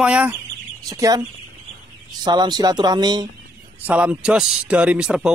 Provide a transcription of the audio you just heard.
Semuanya, sekian. Salam silaturahmi, salam jos dari Mr. Bowo.